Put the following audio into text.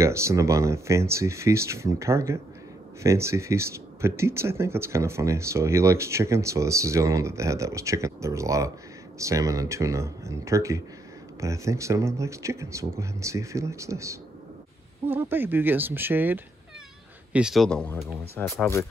Got Cinnabon a Fancy Feast from Target. Fancy Feast Petites, I think that's kind of funny. So he likes chicken, so this is the only one that they had that was chicken. There was a lot of salmon and tuna and turkey, but I think Cinnabon likes chicken, so we'll go ahead and see if he likes this. Little baby, you getting some shade? He still don't want to go inside, probably.